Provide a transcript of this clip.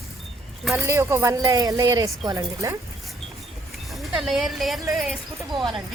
మళ్ళీ ఒక 1 లేయర్ వేసుకోవాలండి. ఇలా అంత లేయర్లో వేసుకుంటూ పోవాలండి.